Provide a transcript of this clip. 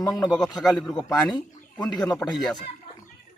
जलमग्न भएको थकालीपुरको पानी कुन्टी खेतमा पठाइदिएको छ।